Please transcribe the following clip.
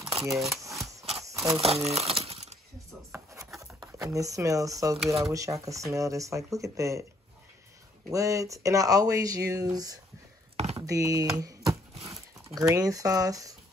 Yes, so good. And this smells so good. I wish y'all could smell this. Like, look at that. What? And I always use the green sauce.